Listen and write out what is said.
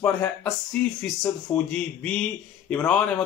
पर है 80% फौजी भी इमरान अहमद।